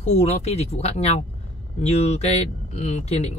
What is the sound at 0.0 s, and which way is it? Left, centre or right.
Speech, left.